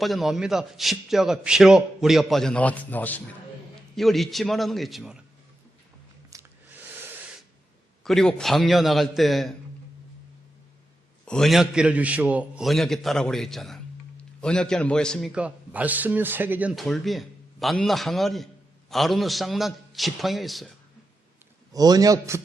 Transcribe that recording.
빠져나옵니다. 십자가 피로 우리가 빠져나왔습니다. 이걸 잊지 말라는 거예요, 잊지 말라. 그리고 광야 나갈 때 언약궤를 주시고 언약궤 따라오라 했잖아요. 언약궤는 뭐가 있습니까? 말씀이 새겨진 돌비, 만나 항아리, 아론의 쌍난 지팡이가 있어요. 언약.